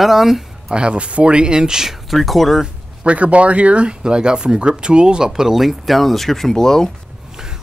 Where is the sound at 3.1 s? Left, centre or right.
Right; by 6.9 s centre.